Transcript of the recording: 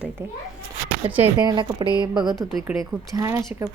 ते. तर चैतन्याला कपडे बघत होतो इकडे, खूप छान असे कपडे.